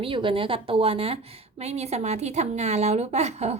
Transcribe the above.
ไม่อยู่กับเนื้อกับตัวนะ ไม่มีสมาธิทำงานแล้วหรือเปล่า